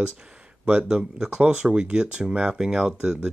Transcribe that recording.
But the closer we get to mapping out the